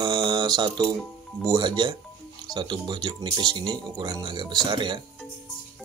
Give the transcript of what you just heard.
Satu buah aja, satu buah jeruk nipis ini ukuran agak besar ya.